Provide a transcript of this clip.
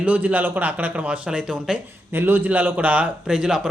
నెల్లూరు జిల్లాలో కూడా అక్కడక్కడ వర్షాలు అయితే ఉంటాయి. నెల్లూరు జిల్లాలో కూడా ప్రజలు.